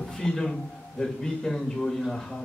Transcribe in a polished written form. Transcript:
Freedom that we can enjoy in our heart.